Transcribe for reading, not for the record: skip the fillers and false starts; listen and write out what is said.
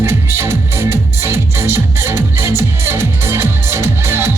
সাঁতার তুলেছে।